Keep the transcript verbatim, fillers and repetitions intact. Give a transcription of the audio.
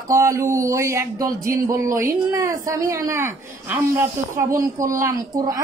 কলু, ওই একদল জিন বলল, ইন্না সামিআনা, আমরা তো শ্রবণ করলাম কোরআন।